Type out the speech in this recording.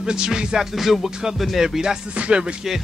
And trees have to do with culinary. That's the spirit, kid.